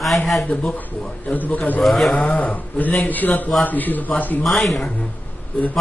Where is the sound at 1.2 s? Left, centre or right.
Left.